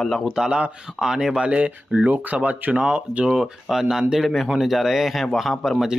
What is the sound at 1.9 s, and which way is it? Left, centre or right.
Speech, right.